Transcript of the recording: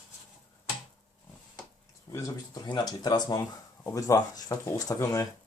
Spróbuję zrobić to trochę inaczej. Teraz mam obydwa światła ustawione.